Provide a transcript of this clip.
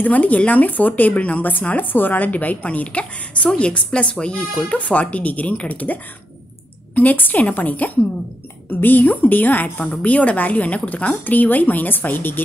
இது வந்து எல்லாமே 4 டேபிள் நம்பர்ஸ்னால 4ஆல் டிவைட் பண்ணியிருக்கேன். So x plus y equal to 40 டிகிரின்னு கிடைக்குது. நெக்ஸ்ட் என்ன பண்ணியிருக்கேன், பியும் டியும் ஆட் பண்ணுறோம். பியோட வேல்யூ என்ன கொடுத்துருக்காங்க, 3y minus 5 degree.